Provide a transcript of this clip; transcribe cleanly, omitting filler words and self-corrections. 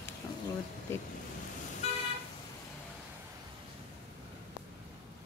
Tip.